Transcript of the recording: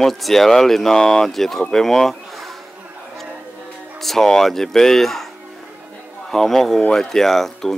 Muab txiav lawm li no ces thaum peb muab txhos ces peb ho muab hu hais tias tus.